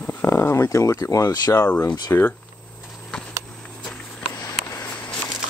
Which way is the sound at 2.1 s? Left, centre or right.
Left.